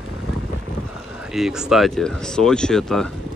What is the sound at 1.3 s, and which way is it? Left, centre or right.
Speech, centre.